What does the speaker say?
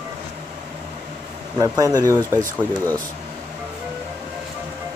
What I plan to do is basically do this.